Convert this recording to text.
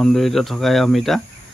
জড়িত থকা এই অমিতা।